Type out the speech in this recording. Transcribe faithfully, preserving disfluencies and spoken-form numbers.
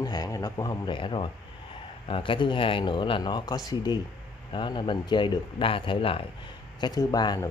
Hãng thì nó cũng không rẻ rồi. À, cái thứ hai nữa là nó có xê đê đó, nên mình chơi được đa thể loại. Cái thứ ba nữa.